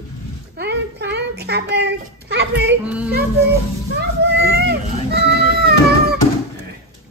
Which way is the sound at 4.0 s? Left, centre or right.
Right.